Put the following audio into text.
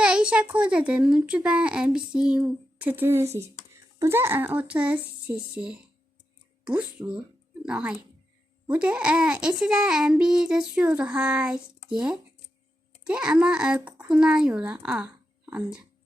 İşe kodadı. Çünkü ben bir şey sesi. Bu da orta sesi. Bu su. No, hayır. Bu da eskiden bir yazıyordu hay diye. De ama kullanıyorlar. Aa, anladım.